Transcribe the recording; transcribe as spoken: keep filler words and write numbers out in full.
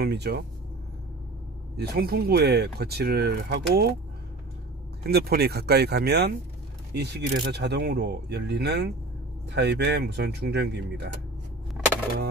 놈이죠. 이제 송풍구에 거치를 하고 핸드폰이 가까이 가면 인식이 돼서 자동으로 열리는 타입의 무선 충전기입니다. 한번.